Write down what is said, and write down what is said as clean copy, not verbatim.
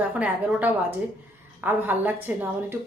এখন 11টা বাজে, আর ভাল লাগছে না, আমার একটু।